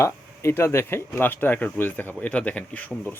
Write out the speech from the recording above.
এটা দেখাই, লাস্টে একটা ড্রেস দেখাবো। এটা দেখেন কি সুন্দর।